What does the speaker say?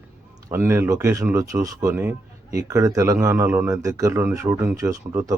అన్ని లొకేషన్లు చూసుకొని ఇక్కడే తెలంగాణలోనే దగ్గరలోనే షూటింగ్ చేసుకుంటూ.